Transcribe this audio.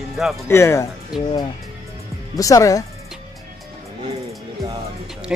Indah Iya. Iya. Besar ya. Boleh tahan.